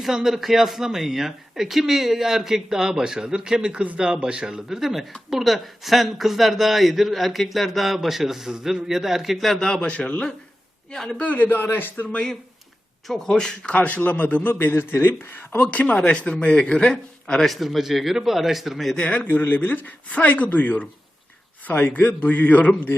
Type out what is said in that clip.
İnsanları kıyaslamayın ya. Kimi erkek daha başarılıdır, kimi kız daha başarılıdır, değil mi? Burada sen kızlar daha iyidir, erkekler daha başarısızdır ya da erkekler daha başarılı. Yani böyle bir araştırmayı çok hoş karşılamadığımı belirtirim. Ama kim araştırmaya göre, araştırmacıya göre bu araştırmaya değer görülebilir. Saygı duyuyorum. Saygı duyuyorum diye.